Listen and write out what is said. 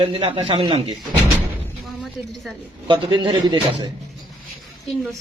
দিন আপনার স্বামীর নাম কি? মোহাম্মদ ইদ্রিস আলী। কতদিন ধরে বিদেশ আছে? 3 বছর।